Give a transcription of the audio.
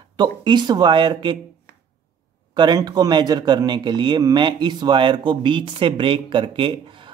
तो इस वायर के करंट को मेजर करने के लिए मैं इस वायर को बीच से ब्रेक करके